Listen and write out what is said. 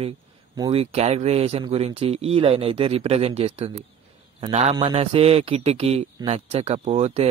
Movie characterisation గురించి ఈ line అయితే రిప్రజెంట్ చేస్తుంది. నా మనసే కిటికీ నచ్చకపోతే.